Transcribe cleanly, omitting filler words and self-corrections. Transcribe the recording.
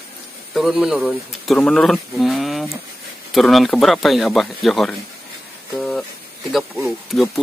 Turun menurun. Turun menurun. Turunan keberapa ini Abah Johor ini? Ke 30. 30.